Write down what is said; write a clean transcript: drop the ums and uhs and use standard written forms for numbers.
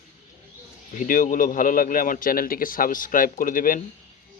ভিডিওগুলো ভালো লাগলে আমার চ্যানেলটিকে সাবস্ক্রাইব করে দেবেন।